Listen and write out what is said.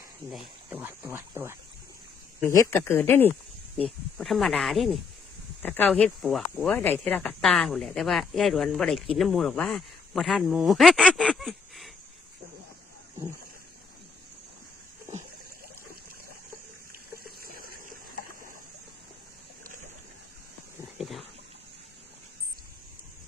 ได้ตรวจตรวจตรวจ มีเห็ดก็เกิดได้นี่ นี่บ่ธรรมดาเด้นี่ แต่เก่าเห็ดปวกโอ้ยได้เทละกะตาหุ่นแหละแต่ว่ายายดวนบ่ได้กินน้ำหมูหรอกว่าบ่ท่านหมู พี่น้อง